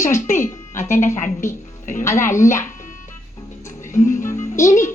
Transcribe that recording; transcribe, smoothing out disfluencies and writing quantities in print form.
ഷഷ്ടി. അച്ഛന്റെ ഷഡ്ഡി. അയ്യോ. അതല്ല, ഇനി.